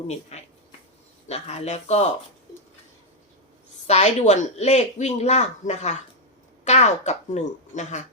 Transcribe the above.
เน้นให้ นะคะ แล้วก็ สายด่วนเลขวิ่งล่างนะคะ9กับ1นะคะ